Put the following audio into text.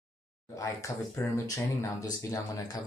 I covered pyramid training. Now in this video I'm going to cover